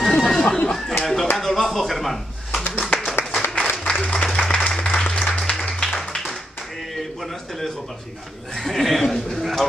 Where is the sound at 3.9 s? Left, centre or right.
Left.